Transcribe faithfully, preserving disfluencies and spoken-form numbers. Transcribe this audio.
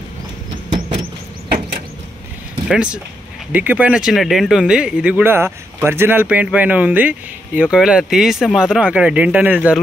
Friends, dicky పైన చిన్న dent ఉంది, ఇది కూడా ఒరిజినల్ పెయింట్ పైన ఉంది. ఒకవేళ తీస్తే మాత్రం అక్కడ డెంట్ అనేది జరుగుతుంది.